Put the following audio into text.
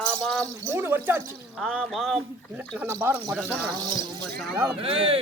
ஆமாம். 3 வருஷம் ஆச்சு. ஆமாம். நான் பாரத மாதா சொல்றேன்.